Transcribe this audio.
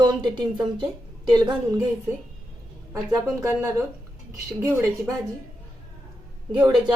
2 ते 3 चमचे तेल घालून घ्यायचे. आज आपण करणार आहोत घेवड्याची भाजी. घेवड्याची.